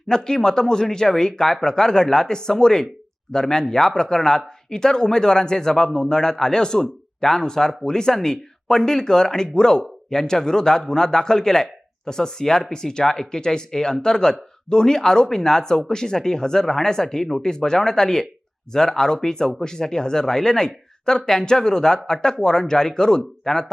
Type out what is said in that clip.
नक्की मतमोजणीच्या वेळी काय प्रकार घडला ते समोर येईल. दरम्यान या प्रकरणात इतर उमेदवारांचे जबाब नोंदवण्यात आले असून त्यानुसार पोलिसांनी पंडिलकर आणि गुरव यांच्या विरोधात गुन्हा दाखल केलाय. तसंच CrPCच्या 41A अंतर्गत दोन्ही आरोपींना चौकशीसाठी हजर राहण्यासाठी नोटीस बजावण्यात आली आहे. जर आरोपी चौकशीसाठी हजर राहिले नाहीत तर त्यांच्या विरोधात अटक वॉरंट जारी करून त्यांना